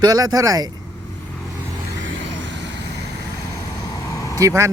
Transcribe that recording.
ตัวละเท่าไหร่ กี่พัน?